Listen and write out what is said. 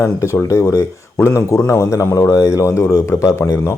சொல்லிட்டு ஒரு உளுந்தங்குருணை வந்து நம்மளோட இதில் வந்து ஒரு ப்ரிப்பேர் பண்ணியிருந்தோம்.